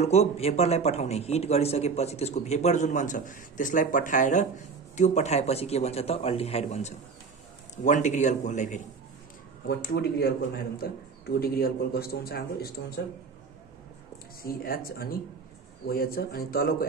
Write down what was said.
को भेपरलाई पठाउने, हिट गरिसकेपछि त्यसको भेपर जुन बन्छ त्यसलाई पठाएर, त्यो पठाएपछि के बन्छ त? अल्डिहाइड बन्छ। 1 डिग्री अल्कोहललाई फेरि अब 2 डिग्री अल्कोहलमा हेरौँ त। 2 डिग्री अल्कोहल कस्तो हुन्छ हाम्रो? यस्तो हुन्छ, सिएच अनि ओएच अनि तलको।